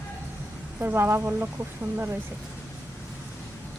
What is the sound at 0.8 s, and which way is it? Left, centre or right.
Speech, right.